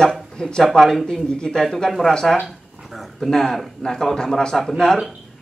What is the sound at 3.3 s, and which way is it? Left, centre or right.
Speech, centre.